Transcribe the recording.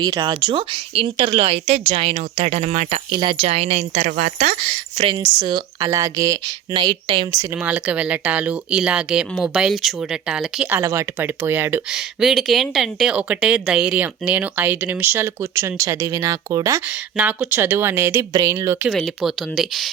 రాజు ఇంటర్లో అయితే జాయిన్ అవుతాడనమాట. ఇలా జాయిన్ అయిన తర్వాత ఫ్రెండ్స్, అలాగే నైట్ టైం సినిమాలకు వెళ్ళటాలు, ఇలాగే మొబైల్ చూడటాలకి అలవాటు పడిపోయాడు. వీడికి ఏంటంటే ఒకటే ధైర్యం, నేను 5 నిమిషాలు కూర్చొని చదివినా కూడా నాకు చదువు అనేది బ్రెయిన్లోకి వెళ్ళిపోతుంది.